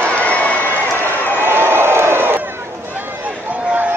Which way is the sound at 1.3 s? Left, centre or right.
Right.